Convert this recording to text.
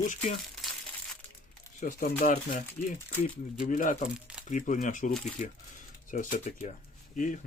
Ушки. Все стандартне. І дюбеля, там кріплення, шурупики. Це все таке. І